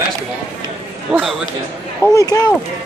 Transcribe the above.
Basketball. Holy cow.